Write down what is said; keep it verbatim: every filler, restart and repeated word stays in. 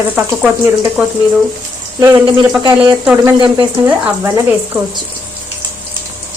కరివేపాకు, కొత్తిమీర ఉంటే కొత్తిమీర, లేదంటే మిరపకాయలు తొడిమెలు తెంపేస్తాం కదా, అవన్నీ వేసుకోవచ్చు.